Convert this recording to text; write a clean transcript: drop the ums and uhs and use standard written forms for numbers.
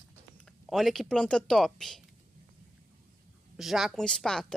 Olha que planta top. Já com espata.